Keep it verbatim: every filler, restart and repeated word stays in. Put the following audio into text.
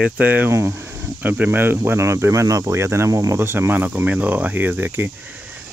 Este es un, el primer, bueno, no el primer no, porque ya tenemos como dos semanas comiendo ajíes de aquí.